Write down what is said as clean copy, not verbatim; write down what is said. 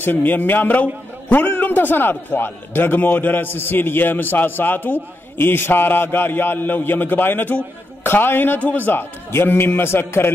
የሚያምረው ሁሉም ተሰናድቷል። ደግሞ ደረስ ሲል የምሳ ሰዓቱ ኢሻራ ጋር ያለው የምግብ አይነቱ ከአይነቱ ብዛቱ የሚመሰከር።